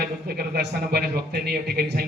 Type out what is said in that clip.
व्यक्त करत असताना बऱ्याच वक्त्यांनी या ठिकाणी सांगितलं.